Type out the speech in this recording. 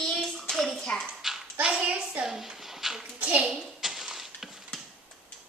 Here's kitty cat. But here's some Burger King.